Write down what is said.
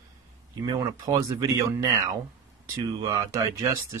You may want to pause the video now to digest this.